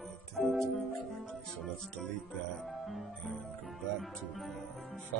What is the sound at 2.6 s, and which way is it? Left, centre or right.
Music, centre.